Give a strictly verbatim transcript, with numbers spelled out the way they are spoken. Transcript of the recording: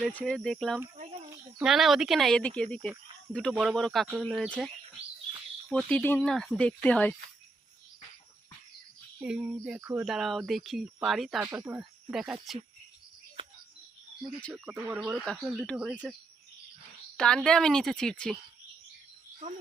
হয়েছে দেখলাম। না না, ওদিকে না, এদিকে এদিকে দুটো বড় বড় কাঁকরোল হয়েছে। প্রতিদিন না দেখতে হয়। এই দেখো, দাঁড়াও দেখি পারি, তারপর তোমার দেখাচ্ছি। দেখেছো কত বড় বড় কাঁকরোল দুটো হয়েছে। টান দে, আমি নিচে ছিঁড়ছি।